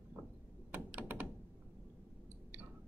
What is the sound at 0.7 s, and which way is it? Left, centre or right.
Computer keyboard, right.